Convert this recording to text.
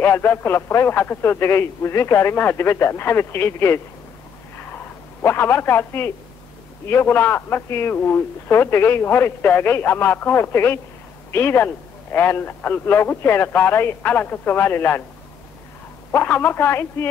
Ee albaabka la furay waxaa kasoo degay wasiirka arrimaha dibadda Maxamed Siciid Gees. Waxaa markaasi iyaguna markii uu soo degay hor istaagay ama ka hor tegay ciidan loogu jeeni qaaray calanka Somaliland. Waxaa markaa intii.